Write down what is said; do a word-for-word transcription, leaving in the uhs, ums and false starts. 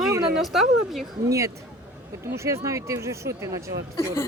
Вона не оставила б їх? Нет, потому що я знаю, ти вже що ти почала.